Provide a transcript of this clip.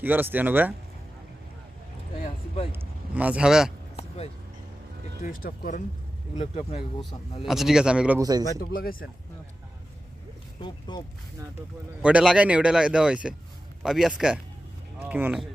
কি করছ তুই ভাই? এই আসিফ ভাই। মাছ হবে? আসিফ ভাই, একটু স্টপ করেন, এগুলো একটু আপনাকে গোছান, নাহলে। আচ্ছা ঠিক আছে, আমি এগুলো গুছাই দিচ্ছি। ভাই টোপ লাগাইছেন? টোপ টোপ না, টোপ। ওইটা লাগাই নি, ওইটা দেওয়া হয়েছে। পাবি আজকে কি মনে হয়?